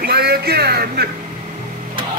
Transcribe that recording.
Play again.